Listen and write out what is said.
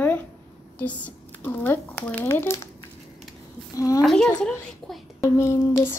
This liquid. אריאל, זה לא liquid. I mean this.